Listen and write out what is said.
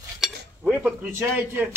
Вы подключаете.